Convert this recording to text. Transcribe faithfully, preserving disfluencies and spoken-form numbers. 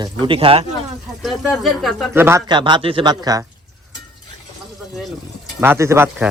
রুটি খা, তাহলে ভাত খা, ভাত হইছে ভাত খা, ভাত হইছে ভাত খা।